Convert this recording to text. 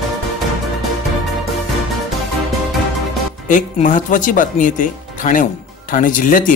एक महत्त्वाची बातमी येते ठाण्याहून. ठाणे जिल्ह्यातील.